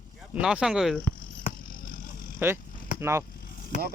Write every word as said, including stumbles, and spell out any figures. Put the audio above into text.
नाव सांगा याचं. हे नाव. नाव.